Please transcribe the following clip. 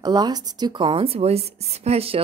Last two cones with special